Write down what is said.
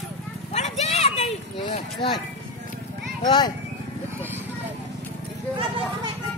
Rồi.